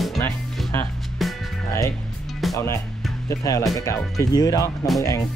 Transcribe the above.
Này ha. Đấy, cầu này. Tiếp theo là cái cầu phía dưới đó nó mới ăn.